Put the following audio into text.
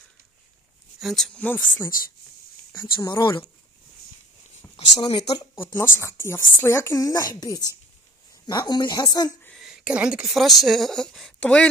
هانتوما ما مفصلينش، هانتوما rouleau 10 متر و12 الخطية، فصليها كما حبيت. مع ام الحسن كان عندك الفراش طويل.